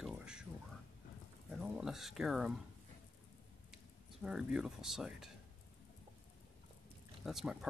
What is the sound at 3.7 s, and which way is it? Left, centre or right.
Speech, centre.